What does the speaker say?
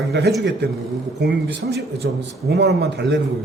자기가 해주겠다는 거고, 뭐 공임비 30, 5만 원만 달라는 거예요.